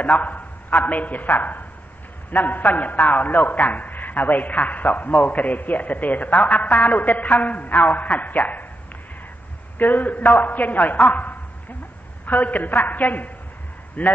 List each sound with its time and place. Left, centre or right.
0.0 s a man's voice: left
9.8 s a man's voice: left